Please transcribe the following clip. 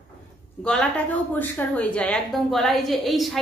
গলাটাকেও পরিষ্কার হয়ে যায় একদম। গলায় যে এই।